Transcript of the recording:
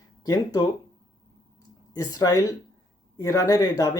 কিন্তু ইসরায়েল ইরানের এই দাবি।